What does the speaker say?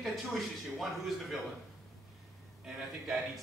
There are two issues here. One, who is the villain? And I think that needs